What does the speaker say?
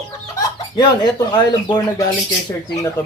Ngayon, etong island born na galing kay Sir King na to,